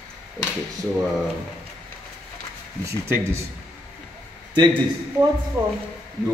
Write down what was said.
Okay, so you should take this. Take this. What for?